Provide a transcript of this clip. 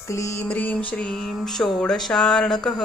क्लीं ह्रीं श्रीं षोडशार्णकः।